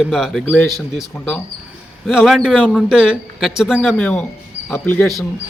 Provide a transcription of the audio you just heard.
కింద రెగ్యులేషన్ తీసుకుంటాం. అలాంటివి ఏమైనా ఉంటే ఖచ్చితంగా మేము అప్లికేషన్.